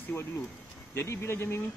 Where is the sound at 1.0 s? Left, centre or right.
Left.